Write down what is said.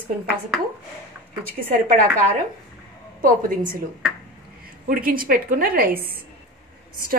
Spoon పసుపు, రుచికి సరిపడా కారం, పోపు దినుసులు, ఉడికించి పెట్టుకున్న రైస్.